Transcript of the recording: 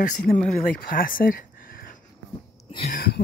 Ever seen the movie Lake Placid?